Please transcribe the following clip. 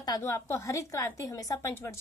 बता दूं आपको, हरित क्रांति हमेशा पंचवर्षीय।